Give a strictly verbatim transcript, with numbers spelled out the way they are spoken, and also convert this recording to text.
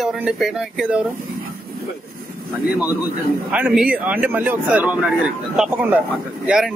ఎవరండి పీఠం ఎక్కేది ఎవరు? మళ్ళీ మొదలుకు వచ్చారు. ఆయన మీ అంటే మళ్ళీ ఒకసారి చంద్రబాబు నాయుడు గారు ఎక్కుతారు. తప్పకుండా గ్యారంటీ.